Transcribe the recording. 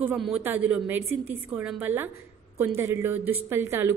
ఎక్కువ మోతాదులో మెడిసిన్ తీసుకోవడం వల్ల కొందరిలో దుష్ఫలితాలు.